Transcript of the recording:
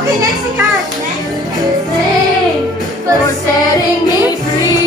Okay, next, Ikat. Next. For setting me free.